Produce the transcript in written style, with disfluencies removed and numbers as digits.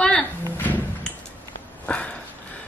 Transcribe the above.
关。